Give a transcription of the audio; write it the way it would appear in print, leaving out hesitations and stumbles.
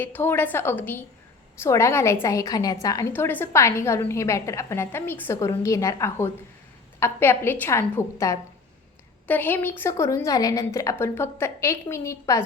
थोडासा अगदी सोडा घालायचा आहे खाण्याचा आणि थोडंसं पाणी घालून हे बॅटर आपण आता मिक्स करून घेणार आहोत. आप्पे आपले छान फुगतात. तर हे मिक्स करून झाल्यानंतर आपण फक्त 1 मिनिट बाजू.